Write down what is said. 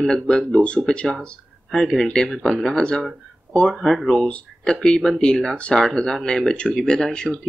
लगभग 250, हर घंटे में 15,000 और हर रोज़ तकरीबन 3,60,000 नए बच्चों की पैदाइश होती।